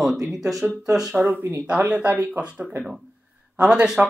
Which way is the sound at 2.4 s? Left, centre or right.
Centre.